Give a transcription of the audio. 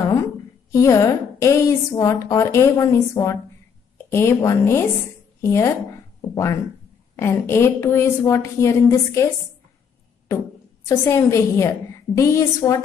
Here A is what, or A1 is what? A1 is here 1 and A2 is what here in this case? 2. So same way here, D is what?